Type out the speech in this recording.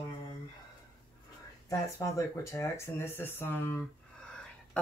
That's by Liquitex, and this is some